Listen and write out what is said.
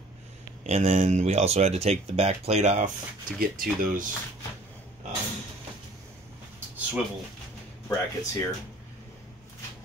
And then we also had to take the back plate off to get to those swivel brackets here.